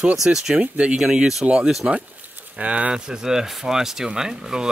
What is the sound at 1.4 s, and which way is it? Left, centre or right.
Speech, right.